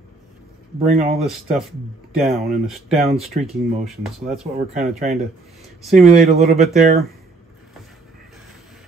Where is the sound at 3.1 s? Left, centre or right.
Right.